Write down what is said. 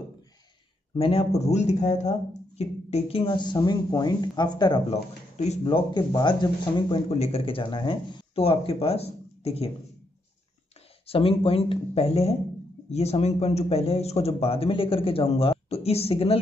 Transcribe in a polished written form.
मैंने आपको रूल दिखाया था कि taking a summing point after a block, तो इस ब्लॉक के बाद जब समिंग पॉइंट को लेकर के जाना है तो आपके पास देखिए समिंग पॉइंट पहले है, ये समिंग पॉइंट जो पहले है इसको जब बाद में लेकर के जाऊंगा तो इस सिग्नल।